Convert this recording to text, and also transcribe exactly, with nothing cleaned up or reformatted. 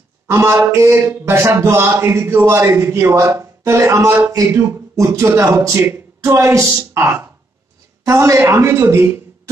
আমার এর ব্যাসার্ধ আর, এদিকেও আর, এদিকেও আর, তাহলে আমার এইটুক উচ্চতা হচ্ছে টোয়াইস আর। তাহলে আমি যদি